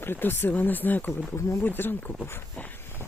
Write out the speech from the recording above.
Притрусила, не знаю, коли був, мабуть, зранку був.